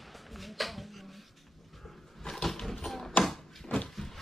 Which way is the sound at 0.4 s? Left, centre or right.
Centre.